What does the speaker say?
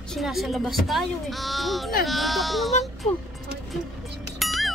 Sinasa labas tayo eh. Huwag na, dito ko naman po.